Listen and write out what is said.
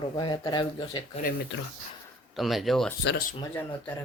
ભાઈ અત્યારે આવી ગયો છે ઘરે મિત્રો. તમે જોવો, સરસ મજાનો અત્યારે.